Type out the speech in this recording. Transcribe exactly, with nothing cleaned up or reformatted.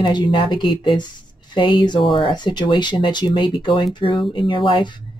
As you navigate this phase or a situation that you may be going through in your life.